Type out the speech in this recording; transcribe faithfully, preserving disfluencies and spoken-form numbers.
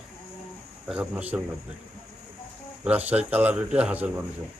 এক আধ মাসের মধ্যে। রাজশাহী কালার রুটি হাঁসের মাংস।